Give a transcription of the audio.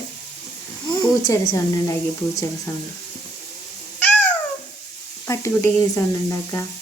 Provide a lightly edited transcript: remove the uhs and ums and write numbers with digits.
പൂച്ചയുടെ സൗണ്ട് ഉണ്ടാക്കി, പൂച്ചയുടെ സൗണ്ട്. പട്ടിക്കുട്ടി എങ്ങനെ സൗണ്ട് ഉണ്ടാക്കുക?